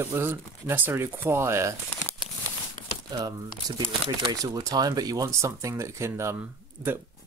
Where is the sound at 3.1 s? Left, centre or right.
Right.